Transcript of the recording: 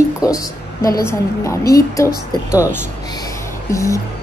De los animalitos, de todos. Y